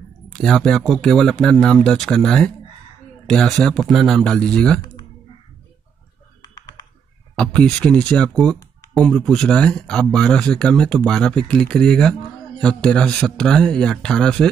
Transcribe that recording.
यहाँ पे आपको केवल अपना नाम दर्ज करना है, तो यहाँ से आप अपना नाम डाल दीजिएगा। आपकी इसके नीचे आपको उम्र पूछ रहा है, आप 12 से कम है तो 12 पे क्लिक करिएगा, या 13 से 17 है, या 18 से।